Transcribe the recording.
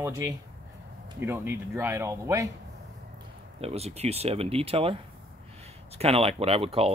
You don't need to dry it all the way. That was a Q7 detailer. It's kind of like what I would call